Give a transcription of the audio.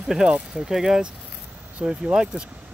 It helps, okay guys? So if you like this